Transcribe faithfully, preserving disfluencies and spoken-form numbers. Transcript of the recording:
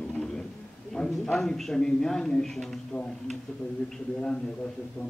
Góry. Pani, pani przemienianie się w tą, nie chcę powiedzieć przebieranie właśnie w tą